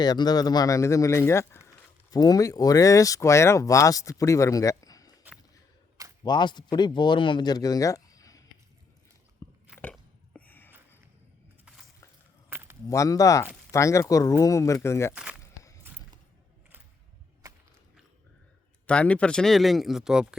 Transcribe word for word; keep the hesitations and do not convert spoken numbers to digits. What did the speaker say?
எந்த விதமான இதுவும் இல்லைங்க. பூமி ஒரே ஸ்கொயராக வாஸ்துப்படி வருங்க. வாஸ்துப்படி போரும் அமைஞ்சிருக்குதுங்க. வந்தால் தங்கறதுக்கு ஒரு ரூமும் இருக்குதுங்க. தண்ணி பிரச்சனையே இல்லைங்க இந்த தோப்புக்கு.